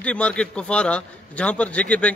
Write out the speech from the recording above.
City market Kupwara, जहां पर जेके bank.